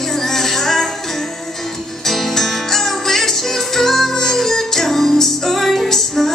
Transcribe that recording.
I wish you'd from your jumps or your smile.